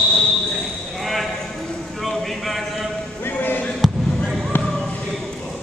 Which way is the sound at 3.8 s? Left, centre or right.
Centre.